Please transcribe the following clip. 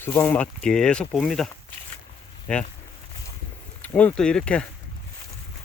수박 맛 계속 봅니다. 예. 오늘 또 이렇게.